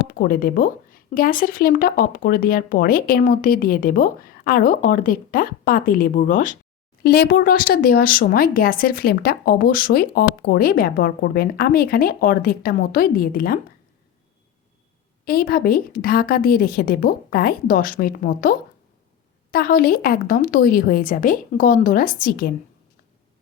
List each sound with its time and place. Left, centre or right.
0.1 s speech: left
15.2 s speech: left